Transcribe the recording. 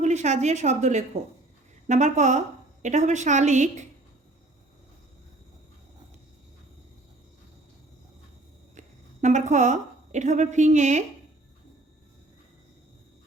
সাজিয়ে শব্দ লেখো। নাম্বার ক, এটা হবে শালিক। নাম্বার খ, এটা হবে ফিঙে।